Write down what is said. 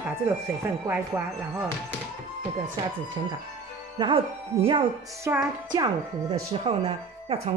把这个水分刮一刮，然后那个刷子全把。然后你要刷浆糊的时候呢，要从。